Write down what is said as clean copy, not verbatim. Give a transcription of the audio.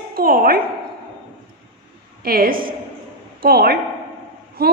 Called.